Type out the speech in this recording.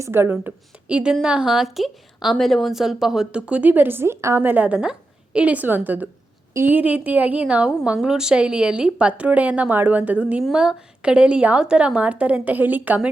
ಗಳುಂಟು. ಇದನ್ನು ಹಾಕಿ ಆಮೇಲೆ ಒಂದು ಸ್ವಲ್ಪ ಹೊತ್ತು ಕುದಿ ಬರಿಸಿ ಆಮೇಲೆ ಅದನ್ನು ಇಳಿಸುವಂಥದ್ದು. ಈ ರೀತಿಯಾಗಿ ನಾವು ಮಂಗಳೂರು ಶೈಲಿಯಲ್ಲಿ ಪತ್ರೊಡೆಯನ್ನು ಮಾಡುವಂಥದ್ದು. ನಿಮ್ಮ ಕಡೆಯಲ್ಲಿ ಯಾವ ಥರ ಮಾಡ್ತಾರೆ ಅಂತ ಹೇಳಿ ಕಮೆಂಟ್.